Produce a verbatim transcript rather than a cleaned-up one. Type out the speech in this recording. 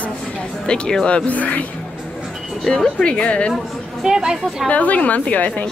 Like earlobes. They look pretty good. They have Eiffel Tower. That was like a month ago, I think.